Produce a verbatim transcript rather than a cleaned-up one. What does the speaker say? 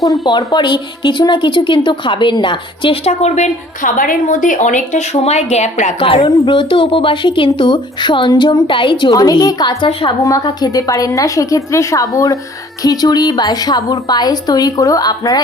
পরপরই কিছু না কিছু কিন্তু খাবেন না। চেষ্টা করবেন খাবারের মধ্যে অনেকটা সময় গ্যাপ রাখা, কারণ ব্রত উপবাসে কিন্তু সংযমটাই জরুরি। অনেকেই কাঁচা সাবু মাখা খেতে পারেন না, সেক্ষেত্রে সাবুর খিচুড়ি বা সাবুর পায়েস তৈরি করেও আপনারা।